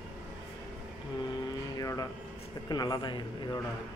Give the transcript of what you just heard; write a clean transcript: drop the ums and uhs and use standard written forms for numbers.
இதோட ஸ்பெக்கு நல்லா தான் இருக்குது. இதோட.